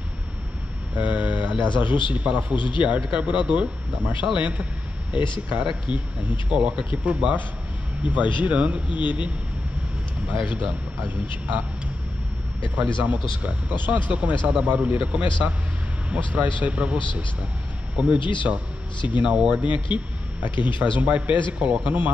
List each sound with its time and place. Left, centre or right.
0.9 s speech: right
5.1 s speech: right
10.4 s speech: right
12.7 s speech: right